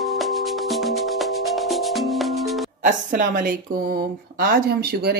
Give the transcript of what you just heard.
अस्सलाम वालेकुम। आज हम शुगर।